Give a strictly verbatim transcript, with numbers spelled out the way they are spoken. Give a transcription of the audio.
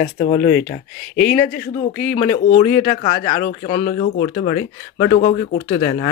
আসতে বলো এটা। এই না যে শুধু ওকেই, মানে ওরই এটা কাজ, আরও ওকে অন্য কেউ করতে পারে, বাট ও কাউকে করতে দেয় না।